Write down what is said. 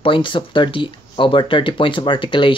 Points of 30 over 30 points of articulation.